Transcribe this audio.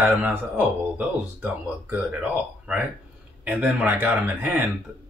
At them and I was like, oh, well, those don't look good at all, right? And then when I got them in hand,